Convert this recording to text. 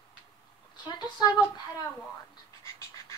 Can't decide what pet I want.